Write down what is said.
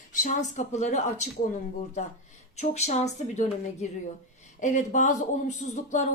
Şans kapıları açık onun burada. Çok şanslı bir döneme giriyor. Evet, bazı olumsuzluklar